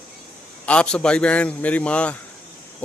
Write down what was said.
आप सब भाई बहन, मेरी माँ।